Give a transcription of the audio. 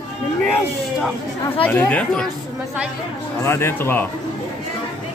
Ali dentro? Recurso, massagem de recurso. Olha lá dentro, lá, ó.